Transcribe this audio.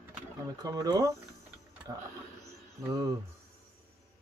On the Commodore. Oh.